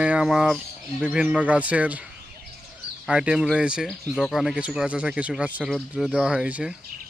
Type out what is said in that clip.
আমার বিভিন্ন গাছের আইটেম রয়েছে। দোকানে কিছু গাছ আছে, কিছু গাছ রোদ্রে দেওয়া হয়েছে।